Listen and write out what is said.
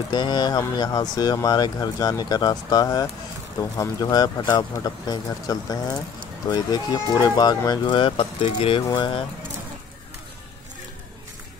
हैं हम यहाँ से हमारे घर जाने का रास्ता है, तो हम जो है फटाफट अपने घर चलते हैं। तो ये देखिए पूरे बाग में जो है पत्ते गिरे हुए हैं।